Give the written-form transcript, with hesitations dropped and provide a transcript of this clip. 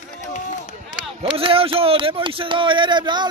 Dobře, Jožo, neboj se to, jedem dál.